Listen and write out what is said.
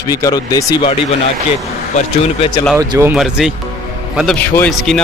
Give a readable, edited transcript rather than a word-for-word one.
भी करो, देसी बाड़ी बना के परचून पे चलाओ, जो मर्जी। मतलब शो इसकी ना।